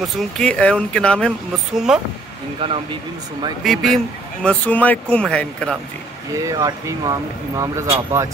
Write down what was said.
मासूम की उनके नाम है मसूमा, इनका नाम बीबी मसूमा, बीबी मसूमा कुम है इनका नाम जी। ये आठवीं इमाम रज़ा।